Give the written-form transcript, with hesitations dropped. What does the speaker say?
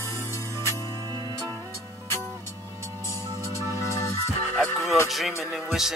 I grew up dreaming and wishing.